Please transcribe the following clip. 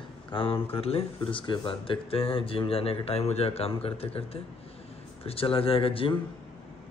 काम वाम कर लें, फिर उसके बाद देखते हैं जिम जाने का टाइम हो जाएगा, काम करते करते फिर चला जाएगा जिम।